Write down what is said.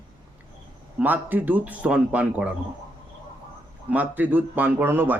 মাতৃদুধ স্তনপান করানো, মাতৃদুধ পান করানো।